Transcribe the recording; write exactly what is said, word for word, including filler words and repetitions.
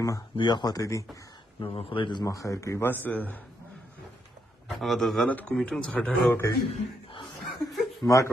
دوی اخوا ته دي، نو خدای دې زما خیر کوي. بس هغه د غلط کمیټونو څخه ډډه وکړئ. ما.